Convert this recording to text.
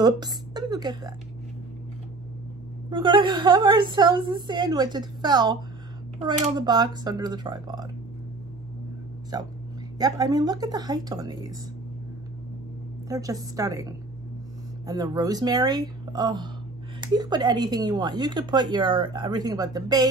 Oops, let me go get that. We're gonna have ourselves a sandwich. It fell right on the box under the tripod. So, yep, I mean, look at the height on these. They're just stunning. And the rosemary, oh, you could put anything you want. You could put your everything but the